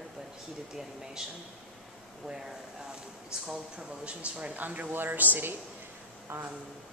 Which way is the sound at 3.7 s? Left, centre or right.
Right.